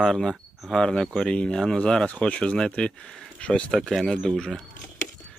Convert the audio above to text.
Гарне, гарне коріння. А ну зараз хочу знайти щось таке не дуже.